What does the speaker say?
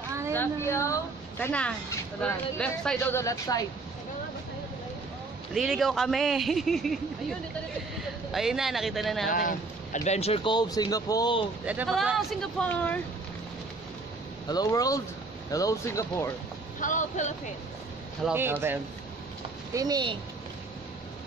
Sana. Left side daw, the left side. Liligaw kami. Ayun, dito, dito, dito. Ayun na, nakita na namin. Adventure Cove, Singapore. Hello, Singapore! Hello world. Hello Singapore. Hello, Philippines. Hello Hey. Philippines. Timmy.